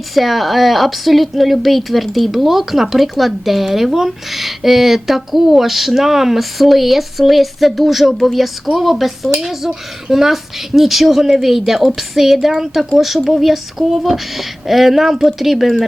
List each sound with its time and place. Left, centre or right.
0.1 s a woman's voice: centre